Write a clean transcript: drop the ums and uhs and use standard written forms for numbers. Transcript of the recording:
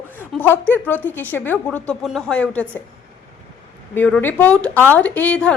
ভক্তির প্রতীক হিসেবেও গুরুত্বপূর্ণ হয়ে উঠেছে। ব্যুরো রিপোর্ট, আর এ।